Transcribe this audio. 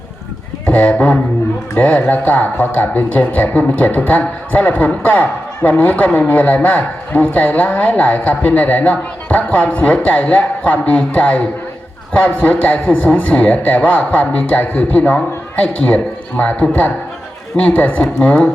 แผ่บุญเด้อแล้วก็ขอกราบเรียนเชิญแขกผู้มีเกียรติทุกท่านสำหรับผมก็วันนี้ก็ไม่มีอะไรมาก ดีใจหลายหลายครับเป็นไหนๆเนาะทั้งความเสียใจและความดีใจ ความเสียใจคือสูญเสีย แต่ว่าความดีใจคือพี่น้องให้เกียรติมาทุกท่าน มีแต่10 นิ้ว